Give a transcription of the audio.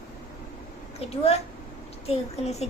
Kedua, kita kena.